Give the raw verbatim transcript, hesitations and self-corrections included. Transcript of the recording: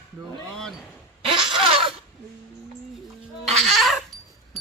ดูอ้อน